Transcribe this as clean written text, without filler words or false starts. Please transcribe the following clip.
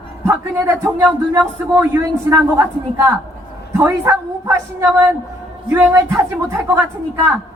박근혜 대통령 누명 쓰고 유행 지난 것 같으니까, 더 이상 우파 신념은 유행을 타지 못할 것 같으니까.